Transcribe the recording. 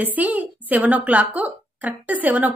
7 o'clock, correct 7.